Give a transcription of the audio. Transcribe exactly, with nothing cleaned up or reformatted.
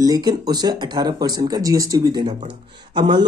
लेकिन उसे अठारह परसेंट का G S T भी देना पड़ा। अब मान लो।